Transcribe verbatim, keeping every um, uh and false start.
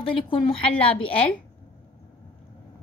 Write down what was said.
يكون محلى ب L.